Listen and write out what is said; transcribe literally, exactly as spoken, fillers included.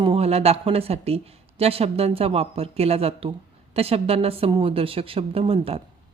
समूहाला दाखवण्यासाठी ज्या शब्दांचा वापर केला जातो त्या शब्दांना समूहदर्शक शब्द म्हणतात.